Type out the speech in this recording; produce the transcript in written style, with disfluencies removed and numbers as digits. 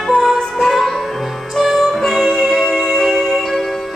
Was meant to be.